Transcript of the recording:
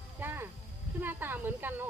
จ้าคือหน้าตาเหมือนกันเนาะ